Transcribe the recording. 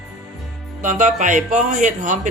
ตอนต่อไป ปอเฮาเฮ็ดหอมเป๋